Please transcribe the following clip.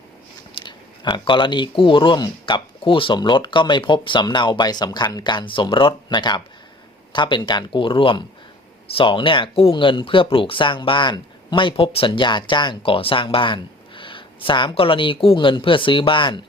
กรณีกู้ร่วมกับคู่สมรสก็ไม่พบสำเนาใบสำคัญการสมรสนะครับ ถ้าเป็นการกู้ร่วม 2เนี่ยกู้เงินเพื่อปลูกสร้างบ้าน ไม่พบสัญญาจ้างก่อสร้างบ้าน 3 กรณีกู้เงินเพื่อซื้อบ้าน